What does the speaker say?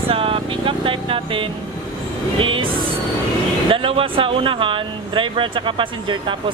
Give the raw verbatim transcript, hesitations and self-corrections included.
Sa pickup type natin is dalawa sa unahan, driver at saka passenger, tapos